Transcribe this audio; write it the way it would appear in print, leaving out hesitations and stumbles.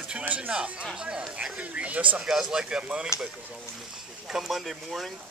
Two's enough. Two's enough. I know some guys like that money, but come Monday morning,